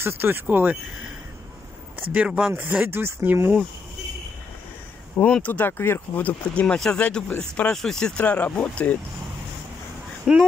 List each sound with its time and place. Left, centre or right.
0.0 s speech: right
2.1 s speech: centre
2.5 s speech: right
5.2 s speech: centre
8.2 s speech: centre
10.3 s speech: centre